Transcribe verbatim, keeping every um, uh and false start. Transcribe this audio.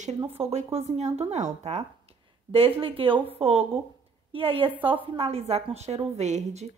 Ele no fogo aí cozinhando não, tá? Desliguei o fogo e aí é só finalizar com cheiro verde.